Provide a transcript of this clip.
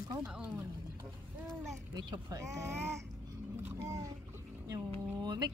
កូនអូនវាឈប់ហើយតែអូយមិន។